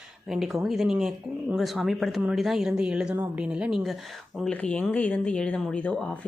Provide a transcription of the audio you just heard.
வேண்டிக்கோங்க. இதை நீங்கள் உங்கள் சுவாமி படத்து முன்னாடி தான் இருந்து எழுதணும் அப்படின்னு இல்லை. நீங்கள் உங்களுக்கு எங்கே இருந்து எழுத முடியுதோ, ஆஃபீஸ்.